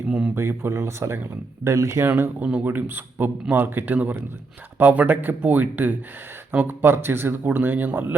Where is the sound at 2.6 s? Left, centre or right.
Right.